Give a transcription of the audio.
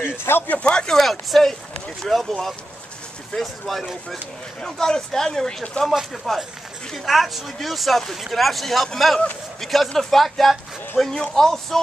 You help your partner out. You say, get your elbow up, your face is wide open. You don't gotta stand there with your thumb up your butt. You can actually do something. You can actually help him out. Because of the fact that when you also